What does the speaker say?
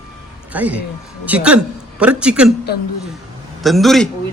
काय आहे? चिकन, परत चिकन. तंदुरी. तंदुरी.